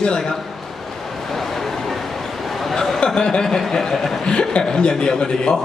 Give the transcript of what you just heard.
ชื่ออะไรครับ อย่างเดียวกันดี